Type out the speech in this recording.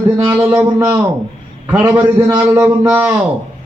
దినాలలో ఉన్నాం, కడవరి దినాలలో ఉన్నాం.